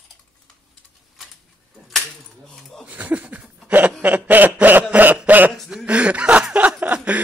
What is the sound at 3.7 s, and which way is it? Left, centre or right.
Chuckle, right.